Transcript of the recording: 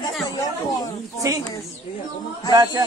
Sí, gracias.